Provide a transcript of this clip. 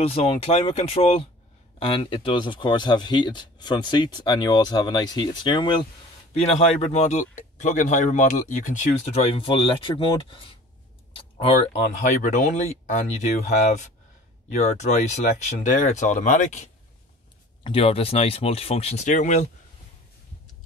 Zone climate control, and it does of course have heated front seats, and you also have a nice heated steering wheel. Being a hybrid model, plug-in hybrid model, you can choose to drive in full electric mode or on hybrid only, and you do have your drive selection there. It's automatic. You do have this nice multifunction steering wheel.